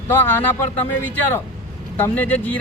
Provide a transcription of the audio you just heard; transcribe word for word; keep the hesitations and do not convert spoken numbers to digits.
તો આના પર તમે વિચારો, તમને જે જીરા.